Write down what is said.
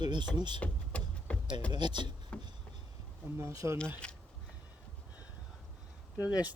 Görüyorsunuz. Evet. Ondan sonra biraz.